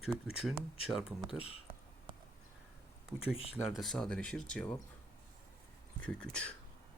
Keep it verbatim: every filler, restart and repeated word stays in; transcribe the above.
Kök üçün çarpımıdır. Bu kök ikiler de sadeleşir. Cevap kök üç.